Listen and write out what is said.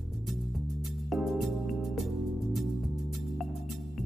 (no speech)